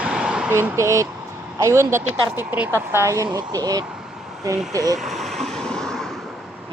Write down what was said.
28. Ayun, dati 33 tatayon, 88, 28.